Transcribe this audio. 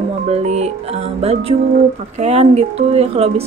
Mau beli baju, pakaian gitu ya, kalau bisa.